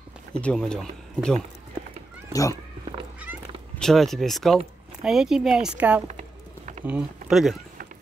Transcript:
Идем, идем, идем, идем. Вчера я тебя искал. А я тебя искал. Прыгай.